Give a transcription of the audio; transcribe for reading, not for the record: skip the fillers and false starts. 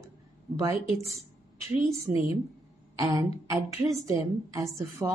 by its tree's name and address them as the